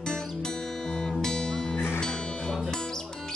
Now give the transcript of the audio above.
(no speech)